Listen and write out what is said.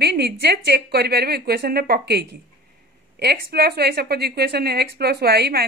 ବି ନିଜେ ଚେକ୍ କରିପାରିବ ଇକ୍ୱେସନରେ ପକେଇକି। X plus y, suppose equation x plus y।